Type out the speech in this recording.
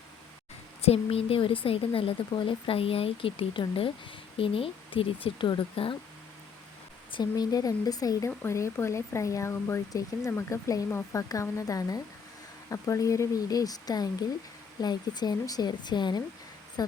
ചെമ്മീന്റെ ഒരു സൈഡ് നല്ലതുപോലെ ഫ്രൈ ആയി കിട്ടിയിട്ടുണ്ട്. ഇനി തിരിച്ചിട്ട് കൊടുക്കാം. ചെമ്മീന്റെ രണ്ട് സൈഡും ഒരേപോലെ ഫ്രൈ ആകുമ്പോഴത്തേക്കും നമുക്ക് ഫ്ലെയിം ഓഫാക്കാവുന്നതാണ്. അപ്പോൾ ഈ ഒരു വീഡിയോ ഇഷ്ടമായെങ്കിൽ ലൈക്ക് ചെയ്യാനും ഷെയർ ചെയ്യാനും.